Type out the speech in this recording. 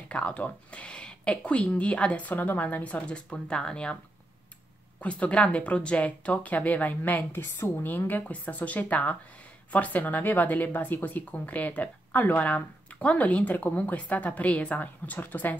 Mercato. E quindi adesso una domanda mi sorge spontanea. Questo grande progetto che aveva in mente Suning, questa società, forse non aveva delle basi così concrete. Allora, quando l'Inter comunque è stata presa, in un certo senso,